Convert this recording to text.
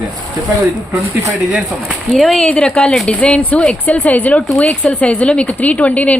చెప్పా కదా, ఇది 25 డిజైన్స్ ఉన్నాయి. 25 రకాల డిజైన్స్ ఎక్సెల్ సైజులో, 2XL సైజులో మీకు 329.